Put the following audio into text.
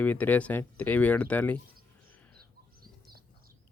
2363 2348.